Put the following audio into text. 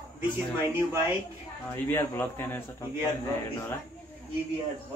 This is my new bike. EBR vlog त्यहाँनिर छ, टक्क हेर्नु होला। EBR.